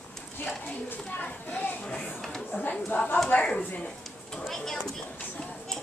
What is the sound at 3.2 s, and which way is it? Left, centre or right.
Speech, left.